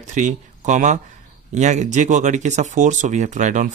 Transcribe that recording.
3 comma, यहाँ जे को अगाडि के छ? 4, so we have to write down.